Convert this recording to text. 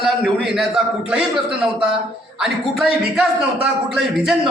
निवडून येण्याचा कुठलाही प्रश्न नव्हता आणि कुठलाही विकास नव्हता, कुठलाही विजन.